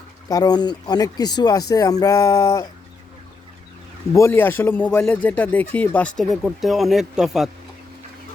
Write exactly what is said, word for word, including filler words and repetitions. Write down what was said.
কারণ অনেক কিছু আছে আমরা বলি, আসলে মোবাইলে যেটা দেখি বাস্তবে করতে অনেক তফাৎ।